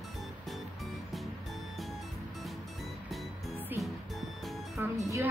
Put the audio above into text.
See, from you.